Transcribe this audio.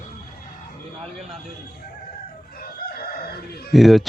ఇది వచ్చి.